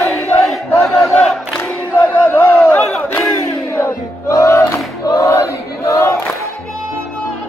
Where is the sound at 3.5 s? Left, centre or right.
Left.